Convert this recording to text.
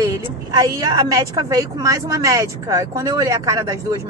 Aí a médica veio com mais uma médica. E quando eu olhei a cara das duas